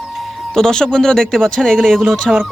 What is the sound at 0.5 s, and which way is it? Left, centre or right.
Speech, centre.